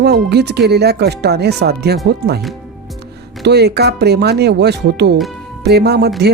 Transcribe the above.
उगीच केलेल्या कष्टाने साध्य होत नाही. तो एका प्रेमाने वश होतो. प्रेमामध्ये.